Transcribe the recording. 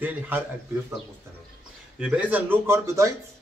حرقك بيفضل مستمر. يبقى إذا low carb diet.